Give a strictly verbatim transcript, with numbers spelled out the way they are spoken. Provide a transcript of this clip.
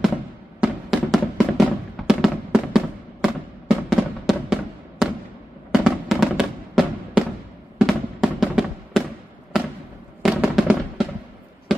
(no speech)